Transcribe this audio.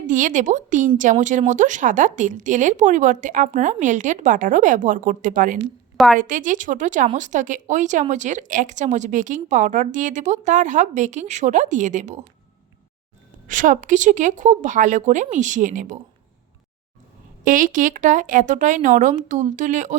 দিয়ে দেব 3 চামচের মতো সাদা তেল। তেলের পরিবর্তে আপনারা মেল্টেড বাটারও ব্যবহার করতে পারেন। বাড়িতে যে ছোট চামচ থাকে ওই চামচের 1 চামচ বেকিং পাউডার দিয়ে দেব, তার half baking soda দিয়ে দেব। সব কিছুকে খুব ভালো করে মিশিয়ে নেব। এই কেকটা এতটাই নরম, তুলতুলে ও